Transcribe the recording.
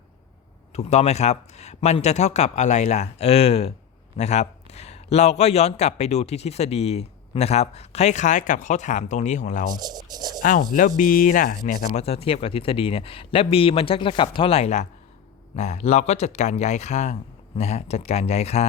ถูกต้องไหมครับ มันจะเท่ากับอะไรล่ะ เออ นะครับ เราก็ย้อนกลับไปดูที่ทฤษฎีนะครับ คล้ายๆกับเขาถามตรงนี้ของเรา อ้าว แล้ว b ล่ะ เนี่ยสมมติเราเทียบกับทฤษฎีเนี่ย แล้ว b มันจะเท่ากับเท่าไหร่ล่ะ นะเราก็จัดการย้ายข้างนะฮะ จัดการย้ายข้าง